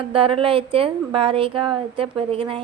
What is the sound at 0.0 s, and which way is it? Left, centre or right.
Speech, right.